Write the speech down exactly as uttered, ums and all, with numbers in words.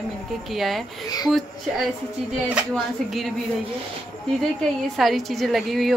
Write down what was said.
मिलके किया है। कुछ ऐसी चीज़ें हैं जो वहाँ से गिर भी रही है, चीज़ें क्या ये सारी चीज़ें लगी हुई है।